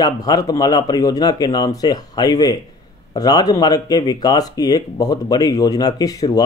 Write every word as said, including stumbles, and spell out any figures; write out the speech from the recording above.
भारतमाला परियोजना के नाम से हाईवे राजमार्ग के विकास की एक बहुत बड़ी योजना की शुरुआत।